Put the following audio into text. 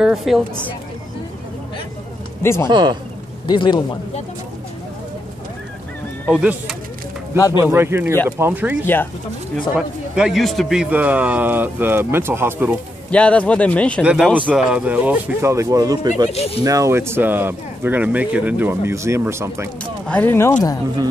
Fields. This one. Huh. This little one. Oh, this one right here near the palm trees? Yeah. That used to be the mental hospital. Yeah, that's what they mentioned. That was the Hospital de Guadalupe, but now it's they're going to make it into a museum or something. I didn't know that.